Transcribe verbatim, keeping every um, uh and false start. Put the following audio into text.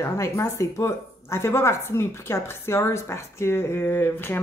Honnêtement, c'est pas... Elle fait pas partie de mes plus capricieuses parce que euh, vraiment,